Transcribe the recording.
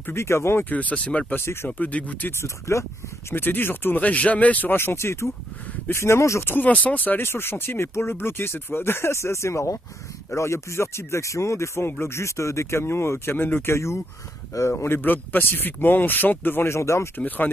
Public avant et que ça s'est mal passé, que je suis un peu dégoûté de ce truc-là. Je m'étais dit je retournerai jamais sur un chantier et tout. Mais finalement je retrouve un sens à aller sur le chantier, mais pour le bloquer cette fois. C'est assez marrant. Alors il y a plusieurs types d'actions. Des fois on bloque juste des camions qui amènent le caillou. On les bloque pacifiquement, on chante devant les gendarmes. Je te mettrai un